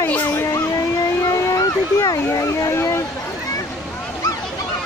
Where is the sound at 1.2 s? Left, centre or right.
Left.